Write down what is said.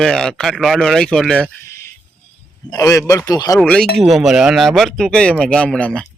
હવે આ ખાટલો આડો રાખ્યો એટલે હવે બરતું સારું લઈ ગયું અમારે. અને આ બરતું કઈ અમે ગામડામાં.